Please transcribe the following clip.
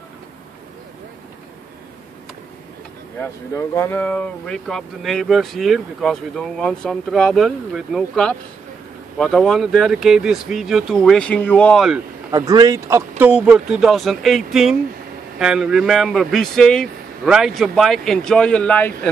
Yes, we don't gonna wake up the neighbors here because we don't want some trouble with no cops. But I want to dedicate this video to wishing you all a great October 2018. And remember, be safe, ride your bike, enjoy your life, and